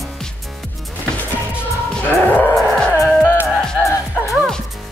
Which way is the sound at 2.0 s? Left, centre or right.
Left.